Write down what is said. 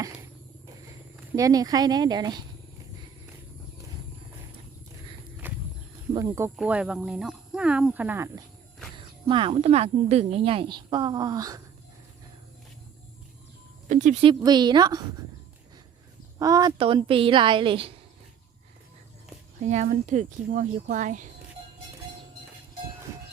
เดี๋ยวนี้ใครแน่เดี๋ยวนี้ เบิ่งกกล้วยบางในเนาะงามขนาดเลย หมากมันจะหมากดึงใหญ่ๆปอ เป็นสิบสิบหวีเนาะ อ้อต้นปีลายเลย พญามันถือขี้งวงขี้ควาย